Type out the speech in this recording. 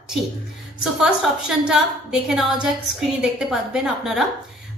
ঠিক? So first অপশনটা দেখে নেওয়া যাক, স্ক্রিনে দেখতে পাবেন আপনারা।